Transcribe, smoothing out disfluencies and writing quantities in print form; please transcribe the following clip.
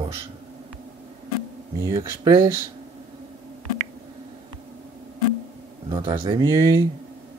MIUI Express, notas de MIUI.